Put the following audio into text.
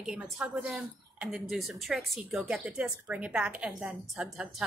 Game of tug with him and then do some tricks. He'd go get the disc, bring it back, and then tug, tug, tug.